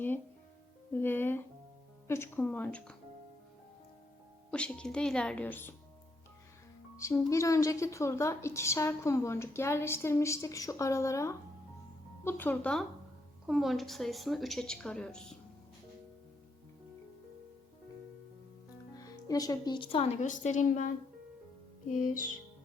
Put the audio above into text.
Ve 3 kum boncuk. Bu şekilde ilerliyoruz. Şimdi bir önceki turda ikişer kum boncuk yerleştirmiştik şu aralara. Bu turda kum boncuk sayısını 3'e çıkarıyoruz. Yine şöyle bir iki tane göstereyim ben. 1.